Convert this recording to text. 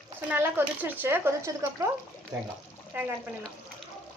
So நல்லா கொதிச்சிருச்சு. கொதிச்சதுக்கப்புறம் தேங்காய் ஆட் பண்ணிடலாம்.